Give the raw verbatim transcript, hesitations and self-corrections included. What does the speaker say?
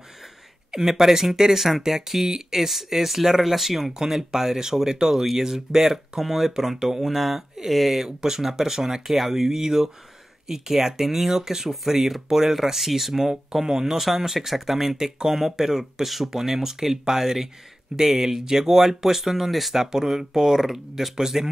Me parece interesante aquí es, es la relación con el padre sobre todo, y es ver cómo de pronto una, eh, pues una persona que ha vivido y que ha tenido que sufrir por el racismo, como no sabemos exactamente cómo, pero pues suponemos que el padre de él llegó al puesto en donde está por, por después de